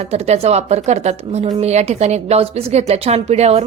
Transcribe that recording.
तर त्याचा वापर करतात. म्हणून मी या ठिकाणी एक ब्लाऊज पीस घेतला छान पिढ्यावर.